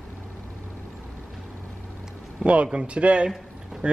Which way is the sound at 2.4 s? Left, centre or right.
Right.